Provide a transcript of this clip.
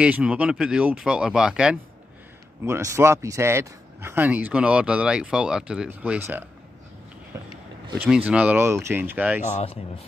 We're going to put the old filter back in. I'm going to slap his head and he's going to order the right filter to replace it. Which means another oil change, guys. Oh, that's not even